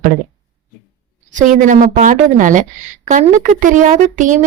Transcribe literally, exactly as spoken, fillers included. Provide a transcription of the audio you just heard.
So இது நம்ம பாடுறதுனால கண்ணுக்கு தெரியாத தீமை.